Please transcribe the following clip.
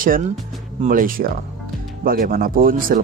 Malaysia. Bagaimanapun,